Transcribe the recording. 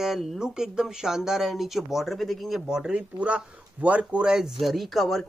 Look एकदम शानदार है। नीचे बॉर्डर पे देखेंगे, बॉर्डर भी पूरा वर्क हो रहा है, जरी का वर्क।